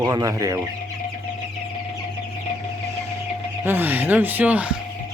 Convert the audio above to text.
Нагріву. Ой, ну все.